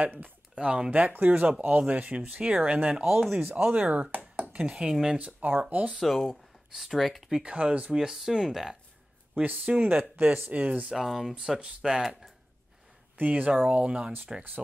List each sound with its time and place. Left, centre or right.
0.0 s speech: right
0.6 s speech: centre
3.1 s speech: centre
3.4 s speech: right
6.7 s speech: centre
7.2 s speech: centre
7.5 s speech: right; by 8.7 s centre
9.4 s speech: right
10.9 s speech: centre
13.2 s speech: right